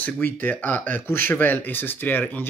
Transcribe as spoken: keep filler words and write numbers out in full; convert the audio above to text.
Seguite a eh, Courchevel e Sestriere in